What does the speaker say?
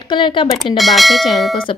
Colour का button दबा के चैनल को।